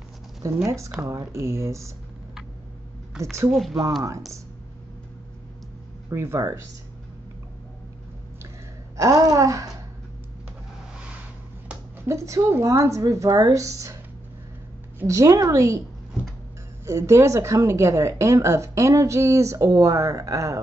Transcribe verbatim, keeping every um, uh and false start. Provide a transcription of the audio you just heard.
The next card is the Two of Wands reversed. Uh, with the Two of Wands reversed, generally there's a coming together of energies or uh,